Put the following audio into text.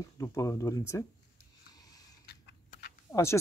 după dorințe. Acest